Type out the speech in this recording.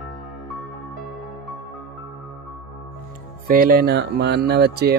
Fail అయినా మా అన్న వచ్చి.